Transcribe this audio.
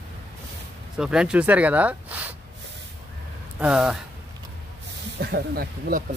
So friends చూశారు కదా, నాకు.